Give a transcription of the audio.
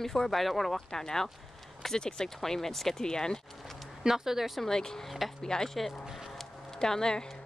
Before, but I don't want to walk down now because it takes like 20 minutes to get to the end. And also there's some like FBI shit down there.